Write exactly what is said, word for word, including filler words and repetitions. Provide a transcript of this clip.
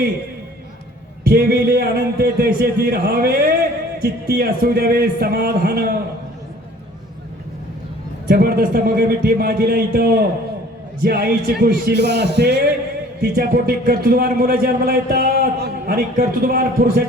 ठेविले अनंते तैसे ती राहावे, चित्ती असू द्यावे समाधान. जबरदस्त मग टीम माझीला इथं. जी आईची खूप शीलवान असते, तिच्या पोटी कर्तृत्ववान मुलं जन्माला येतात आणि कर्तृत्ववान पुरुषाच्या.